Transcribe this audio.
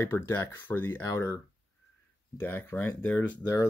HyperDeck for the outer deck, right? There are